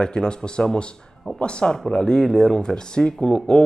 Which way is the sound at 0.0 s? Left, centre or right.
Left.